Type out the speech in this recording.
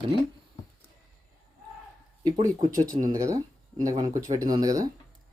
ఇప్పుడు ఈ కుచ్చు వచ్చింది ఉంది కదా, ఇందాక మనం కుచ్చు పెట్టింది ఉంది కదా,